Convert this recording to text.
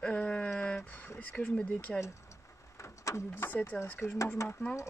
Est-ce que je me décale? Il est 17h, est-ce que je mange maintenant?